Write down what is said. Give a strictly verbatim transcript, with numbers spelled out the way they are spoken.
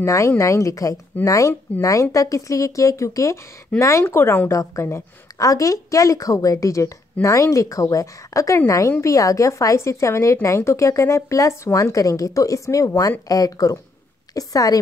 Nine nine लिखा है, nine nine तक इसलिए किया है क्योंकि नाइन को राउंड ऑफ करना है। आगे क्या लिखा हुआ है, डिजिट नाइन लिखा हुआ है। अगर नाइन भी आ गया five six seven eight nine तो क्या करना है, प्लस वन करेंगे, तो इसमें वन ऐड करो इस सारे।